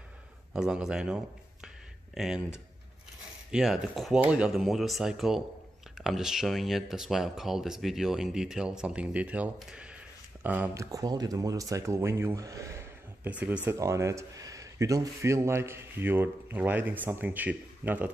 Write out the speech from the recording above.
as long as I know. And yeah, the quality of the motorcycle, I'm just showing it. That's why I call this video in detail, something in detail. The quality of the motorcycle, when you basically sit on it, you don't feel like you're riding something cheap, not at